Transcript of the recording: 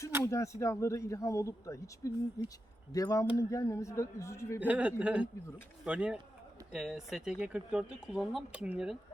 Bütün modern silahlara ilham olup da hiçbirinin hiç devamının gelmemesi biraz üzücü ve biraz ironik bir durum. Örneğin STG 44'te kullanılan pimlerin